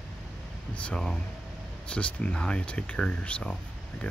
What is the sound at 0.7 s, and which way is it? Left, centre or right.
Speech, centre.